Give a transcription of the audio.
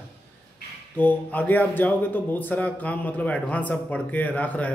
तो आगे आप जाओगे तो बहुत सारा काम मतलब एडवांस आप पढ़ के रख रहे।